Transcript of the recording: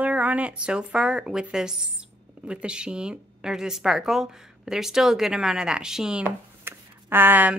On it so far with the sheen or the sparkle, but there's still a good amount of that sheen.